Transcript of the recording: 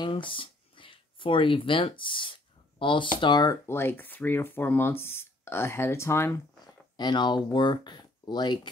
For events, I'll start like 3 or 4 months ahead of time, and I'll work like